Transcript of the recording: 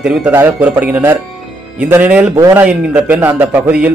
தெரிவித்ததாக கூறப்படுகின்றனர். இந்த நிலையில் புவனா என்கின்ற பெண் அந்த பகுதியில்